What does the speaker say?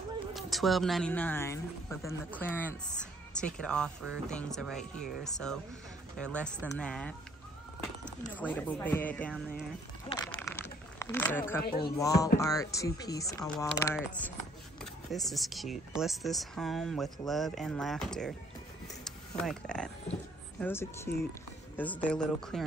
$12.99, but then the clearance ticket offer things are right here, so they're less than that. Inflatable bed down there. These are a couple wall art, two-piece wall arts. This is cute. Bless this home with love and laughter. I like that. Those are cute. This is their little clearance.